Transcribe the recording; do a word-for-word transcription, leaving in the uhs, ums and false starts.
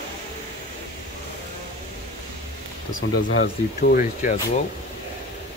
This one does have the tow hitch as well.